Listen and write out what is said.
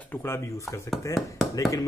टुकड़ा भी यूज़ कर सकते हैं, लेकिन।